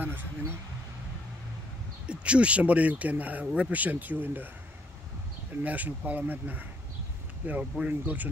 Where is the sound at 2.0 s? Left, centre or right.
Centre.